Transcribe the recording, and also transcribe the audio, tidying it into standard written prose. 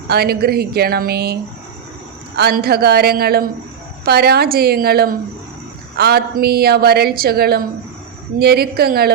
അനുഗ്രഹിക്കണമേ. അന്ധകാരങ്ങളും പരാജയങ്ങളും ആത്മീയ വരൾച്ചകളും ഞെരുക്കങ്ങളും.